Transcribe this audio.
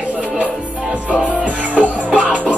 Let's go. Boom, bop.